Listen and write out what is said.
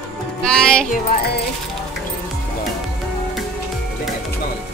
Bye. Bye.